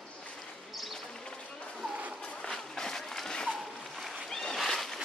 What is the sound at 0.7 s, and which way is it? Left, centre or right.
Bird, centre.